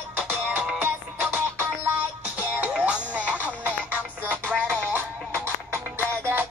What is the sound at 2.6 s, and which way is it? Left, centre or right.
Music, right.